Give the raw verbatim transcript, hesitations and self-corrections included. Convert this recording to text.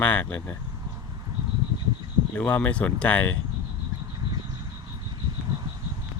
มากเลยนะ หรือว่าไม่สนใจ